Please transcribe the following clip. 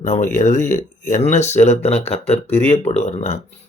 நம்ம எது என்ன செலுத்தினா கர்த்தர் பிரியப்படுவார்னா,